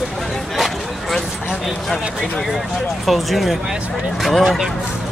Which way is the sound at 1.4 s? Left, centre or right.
Centre.